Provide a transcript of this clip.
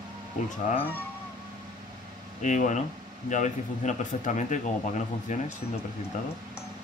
Pulsa A. Y bueno, ya veis que funciona perfectamente, como para que no funcione, siendo precintado.